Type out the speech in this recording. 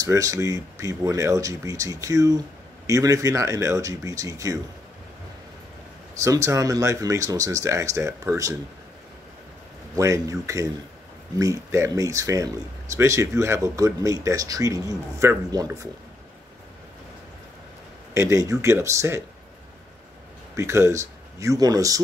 Especially people in the LGBTQ, even if you're not in the LGBTQ. Sometime in life, it makes no sense to ask that person when you can meet that mate's family, especially if you have a good mate that's treating you very wonderful. And then you get upset because you're going to assume.